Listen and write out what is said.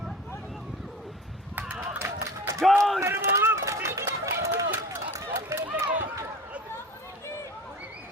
Can!